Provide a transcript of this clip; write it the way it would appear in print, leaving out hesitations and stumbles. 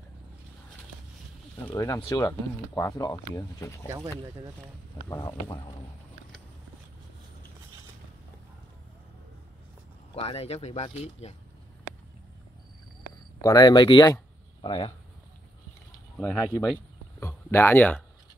Ới làm siêu là quá cái đọ kia. Kéo gần ra cho nó to. Quả nào cũng quả nào. Quả này chắc phải 3 kg nhỉ. Quả này mấy ký anh? Quả này á? Quả này 2 kg mấy. Đã nhỉ?